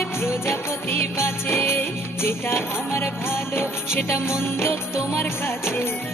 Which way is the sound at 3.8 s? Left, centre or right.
Centre.